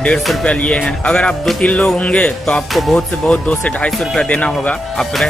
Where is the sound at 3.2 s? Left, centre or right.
Left.